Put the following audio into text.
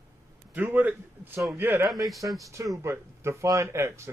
Do what it, so yeah, that makes sense too, but define X.